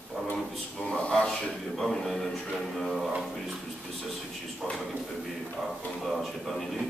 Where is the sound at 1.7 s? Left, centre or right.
Centre.